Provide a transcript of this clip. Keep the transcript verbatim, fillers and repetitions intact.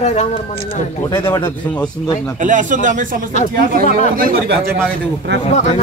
ଉଠେଇ ଦେବାଟା ସୁନ୍ଦର ନା। ହେଲେ ଆସନ୍ତୁ, ଆମେ ସମସ୍ତେ ଠିଆ ହେବା, ପ୍ରାର୍ଥନା କରିବା। ମାଗିଦେବୁ।